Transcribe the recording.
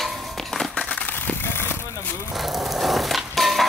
That thing wouldn't have moved.